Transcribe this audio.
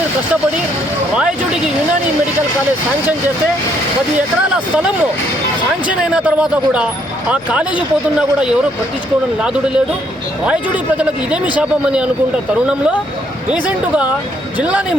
కష్టపడి రాయచోటికి Unani medical college sanction చేస్తే 10 ఎకరాల స్థలము శాంక్షన్ అయిన తర్వాత కూడా ఆ కాలేజీ పోతున్నా కూడా ఎవరు పట్టించుకోవడం నాదుడు లేడు. రాయచోటి ప్రజలకు ఇదేమి శాపం అని అనుకుంటున్న తరుణంలో రీసెంట్గా జిల్లాని.